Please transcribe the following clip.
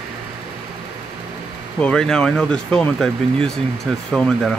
Well, right now I know this filament, I've been using this filament at